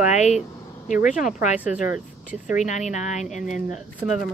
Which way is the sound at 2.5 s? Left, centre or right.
Left.